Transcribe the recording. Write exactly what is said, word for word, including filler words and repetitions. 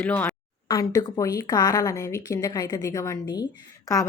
అంటుకుపోయి కారాలు అనేవి కిందకైతే దిగవండి. కాబట్టి.